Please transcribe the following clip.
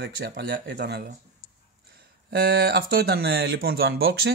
Δεξιά, παλιά ήταν εδώ. Αυτό ήταν λοιπόν το unboxing.